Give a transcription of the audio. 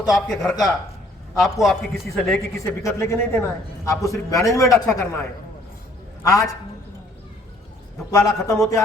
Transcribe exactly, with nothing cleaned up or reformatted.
तो आपके घर का, आपको आपके किसी से लेके, किसी से बिकत लेके नहीं देना है। आपको सिर्फ मैनेजमेंट अच्छा करना है। आज धुपकाला खत्म होते।